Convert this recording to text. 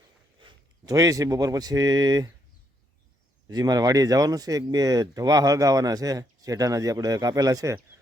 જોઈએ છીએ બપોર પછી હજી મારે વાડીએ જવાનું છે. એક બે ઢવા હળગાવાના છે શેઢાના જે આપણે કાપેલા છે.